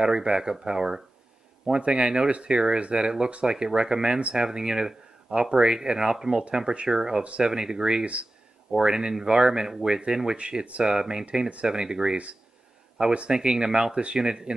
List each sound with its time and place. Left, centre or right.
0.0 s speech: right
8.0 s speech: right
8.7 s speech: centre
10.3 s speech: right
13.3 s speech: centre